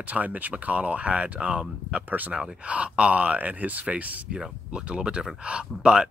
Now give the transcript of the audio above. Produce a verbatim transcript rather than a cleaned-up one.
Time Mitch McConnell had um, a personality, uh, and his face, you know, looked a little bit different. But